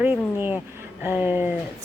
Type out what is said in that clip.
Гривні.